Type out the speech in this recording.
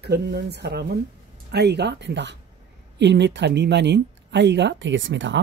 걷는 사람은 아이가 된다. 1m 미만인 아이가 되겠습니다.